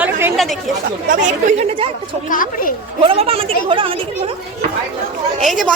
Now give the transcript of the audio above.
চলো ট্রেনটা দেখি। তবে একটু ওইখানটা যা, একটা ছবি। ঘোরো বাবা, আমার দিকে ঘোরো, আমার দিকে ঘোরো। এই যে।